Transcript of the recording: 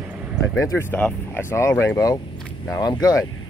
I've been through stuff. I saw a rainbow. Now I'm good.